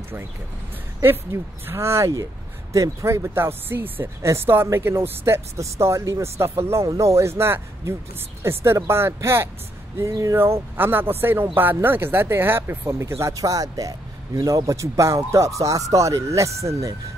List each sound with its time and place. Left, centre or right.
1.0 s speech: right
10.3 s speech: right